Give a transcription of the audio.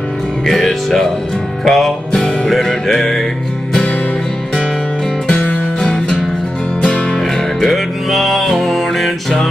Guess I'll call it a day. And a good morning, sun.